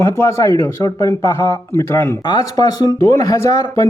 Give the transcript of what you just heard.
महत्वाचा व्हिडिओ शेवटपर्यंत पहा मित्रांनो. आजपासून 2000.